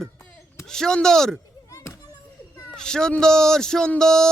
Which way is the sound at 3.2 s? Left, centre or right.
Centre.